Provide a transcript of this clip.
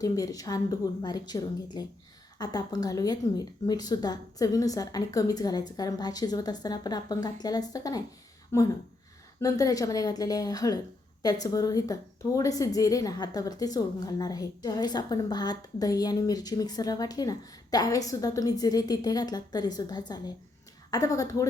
कोथिंबीर छान धुवून बारीक चिरून घेतले. आता आपण घालूयात मीठ. मीठसुद्धा चवीनुसार आणि कमीच घालायचं, कारण भात शिजवत असताना पण आपण घातलेलं असतं का नाही म्हणून. नंतर याच्यामध्ये घातलेले आहे हळद. त्याचबरोबर इथं थोडेसे जिरे ना हातावरती चोळून घालणार आहे. ज्यावेळेस आपण भात, दही आणि मिरची मिक्सरला वाटली ना त्यावेळेससुद्धा तुम्ही जिरे तिथे घातलात तरीसुद्धा चालेल. आता बघा थोडं.